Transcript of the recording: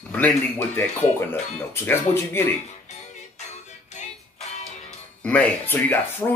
Blending with that coconut note. So that's what you're getting. Man, so you got fruit.